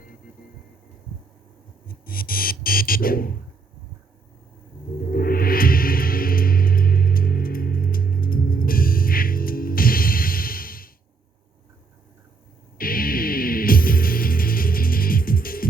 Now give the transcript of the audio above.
(no speech)